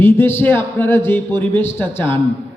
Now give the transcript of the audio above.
বিদেশে আপনারা যেই পরিবেশটা চান,